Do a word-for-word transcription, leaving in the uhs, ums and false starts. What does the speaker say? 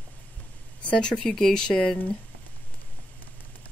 Centrifugation.